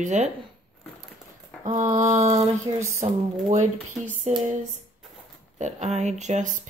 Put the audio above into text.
Use it. Here's some wood pieces that I just